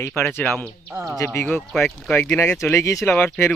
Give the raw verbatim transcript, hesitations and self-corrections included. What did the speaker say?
এই পারে হচ্ছে রামু, যে বিগত কয়েক কয়েকদিন আগে চলে গিয়েছিল, আবার ফের।